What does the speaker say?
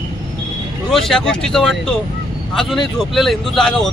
रोष या गोष्टीचा वाटतो, अजूनही झोपलेला हिंदू जागा होत.